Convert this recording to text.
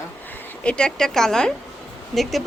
এটা একটা কালার দেখতে।